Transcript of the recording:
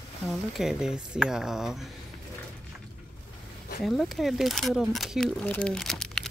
Oh, look at this, y'all. And look at this little cute little